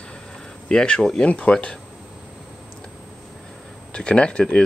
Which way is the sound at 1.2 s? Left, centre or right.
Left.